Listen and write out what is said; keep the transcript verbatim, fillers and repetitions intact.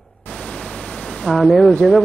నేను చిన్నప్పుడు.